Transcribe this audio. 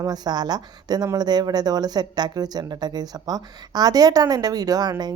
മസാല ഇത് നമ്മളിതേ ഇവിടെ ഇതുപോലെ സെറ്റാക്കി വെച്ചിട്ടുണ്ട് കേട്ടോ ഗൈസ്. അപ്പോൾ ആദ്യമായിട്ടാണ് എന്റെ വീഡിയോ കാണുന്നത്.